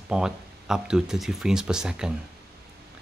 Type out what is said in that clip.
Support up to 30 frames per second.